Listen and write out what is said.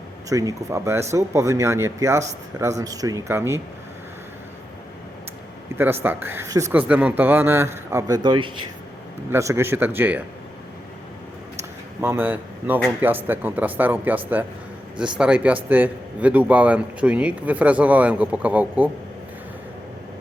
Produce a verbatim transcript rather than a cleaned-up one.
Czujników A B S-u po wymianie piast razem z czujnikami. I teraz tak, wszystko zdemontowane, aby dojść, dlaczego się tak dzieje. Mamy nową piastę kontra starą piastę. Ze starej piasty wydłubałem czujnik, wyfrezowałem go po kawałku.